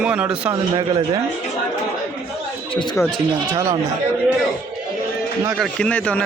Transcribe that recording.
నడుస్తుంది మేకలు అయితే చూసుకోవచ్చు. ఇంకా చాలా ఉన్నాయి. ఇంకా అక్కడ కింద అయితే ఉన్నాయి.